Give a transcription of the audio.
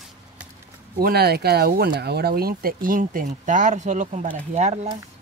Una de cada una. Ahora voy a intentar solo con barajearlas.